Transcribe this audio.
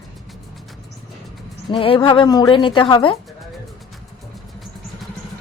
এইভাবে মুড়ে নিতে হবে।